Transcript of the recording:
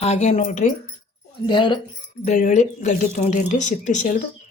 ಹಾಗೆ ನೋಡಿರಿ, ಒಂದೆರಡು ಬೆಳ್ಳುಳ್ಳಿ ಗಡ್ಡೆ ತೊಗೊಂಡೀನಿ ರೀ, ಸಿಪ್ಪೆ ಸೆಲ್ದು.